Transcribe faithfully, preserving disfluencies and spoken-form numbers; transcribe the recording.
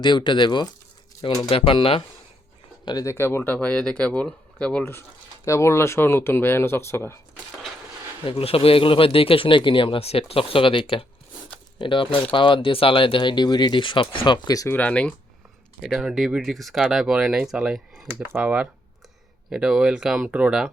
দিয়ে উঠে যাবো, কোনো ব্যাপার না। আর এই যে কেবলটা ভাই, এই যে কেবল কেবল কেবলটা সহ নতুন ভাই, এনে চকচকা। এগুলো সব, এগুলো ভাই দেখে শুনে কিনি আমরা সেট, চকচকা দেখা। এটা আপনার পাওয়ার দিয়ে চালাই দেখাই, ডিভিডি ডিস্ক সব সব কিছু রানিং। এটা ডিভিডি ডিস্ক কাটায় পড়ে নাই, চালাই। এই যে পাওয়ার, এটা welcome ট্রোডা।